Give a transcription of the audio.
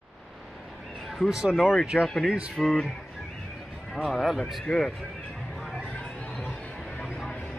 Kusanori Japanese food. Oh, that looks good.